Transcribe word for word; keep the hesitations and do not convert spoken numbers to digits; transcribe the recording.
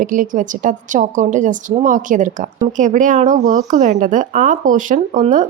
ലേക്ക് വെച്ചിട്ട് അത് ചോക്ക് കൊണ്ട് ജസ്റ്റ് ഒന്ന് മാർക്ക് ചെയ്തെടുക്കുക. നമുക്ക് എവിടെയാണോ വർക്ക് വേണ്ടത് ആ പോർഷൻ ഒന്ന്.